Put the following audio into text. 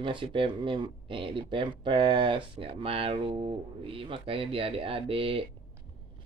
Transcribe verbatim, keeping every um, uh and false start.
Masih pem, eh, di pempes, nggak malu. Ih, makanya di adik-adik.